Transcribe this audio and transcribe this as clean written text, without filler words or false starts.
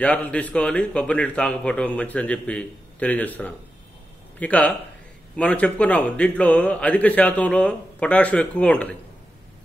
జాగ్రత్తలు తీసుకోవాలి. కొబ్బరి నీళ్ళు తాగకపోవడం మంచిదని చెప్పి తెలియజేస్తున్నాను. ఇక మనం చెప్పుకున్నాము, దీంట్లో అధిక శాతంలో పొటాషియం ఎక్కువగా ఉంటుంది.